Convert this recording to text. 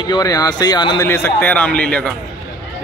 और यहाँ से ही आनंद ले सकते हैं रामलीला का।